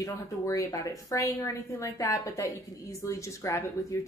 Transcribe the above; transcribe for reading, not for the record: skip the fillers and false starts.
You don't have to worry about it fraying or anything like that, but that you can easily just grab it with your